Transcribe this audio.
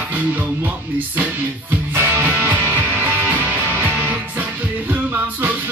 You don't want me, set me free. Exactly whom I'm supposed to.